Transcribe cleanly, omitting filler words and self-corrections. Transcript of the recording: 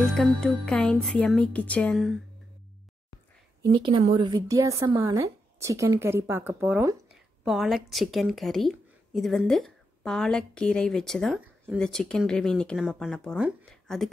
Welcome to Kinds Yummy Kitchen. இன்றைக்கி நம்ம ஒரு வித்தியாசமான சிக்கன் கறி பார்க்க போகிறோம். பாலக் சிக்கன் கறி. இது வந்து பாலக்கீரை வச்சு தான் இந்த சிக்கன் கிரேவி இன்றைக்கி நம்ம பண்ண போகிறோம். அதுக்கு